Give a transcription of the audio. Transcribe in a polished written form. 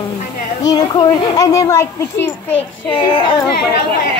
Unicorn, and then like the cute picture. Oh my God.